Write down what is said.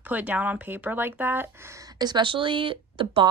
put down on paper like that, especially the